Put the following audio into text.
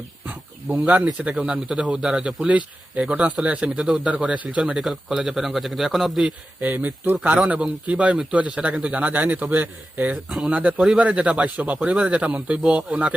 বুঙ্গার নিচে থেকে ওনার মৃতদেহ উদ্ধার হয়েছে। পুলিশ এই ঘটনাস্থলে এসে মৃতদেহ উদ্ধার করে শিলচর মেডিকেল কলেজে প্রেরণ করেছে, কিন্তু এখন অবধি এই মৃত্যুর কারণ এবং কিভাবে মৃত্যু হয়েছে সেটা কিন্তু জানা যায়নি। তবে ওনাদের পরিবারের যেটা ভাষ্য বা পরিবারের যেটা মন্তব্য, ওনাকে।